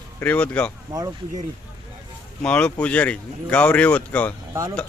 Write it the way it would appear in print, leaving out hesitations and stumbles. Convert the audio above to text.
रेवतगाव. माळो पुजारी. माळू पुजारी, गाव रेवतगाव. तालुका.